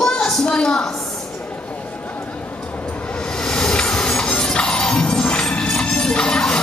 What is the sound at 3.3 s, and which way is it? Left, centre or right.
Music, centre.